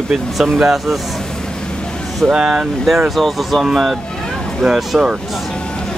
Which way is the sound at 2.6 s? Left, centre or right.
Centre.